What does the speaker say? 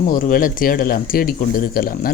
ஒருவேளை தேடலாம், தேடிக்கொண்டிருக்கலாம்.